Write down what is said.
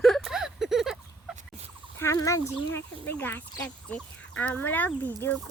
ঠাম্মা ঝিঙা খেতে গাছ কাটছে, আমরা ভিডিও।